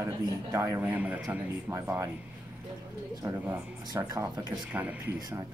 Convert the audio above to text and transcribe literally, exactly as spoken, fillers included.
Of the diorama that's underneath my body, sort of a, a sarcophagus kind of piece. And I